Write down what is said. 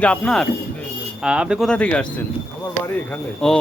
আপনার? আপনি কোথা থেকে আসছেন? আমার বাড়ি এখানে। ও।